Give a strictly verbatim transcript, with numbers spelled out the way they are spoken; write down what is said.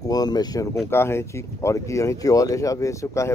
Anos mexendo com o carro, a gente, a hora que a gente olha já vê se o carro é